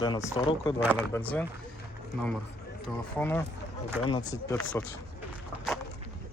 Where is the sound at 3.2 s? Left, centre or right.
Centre.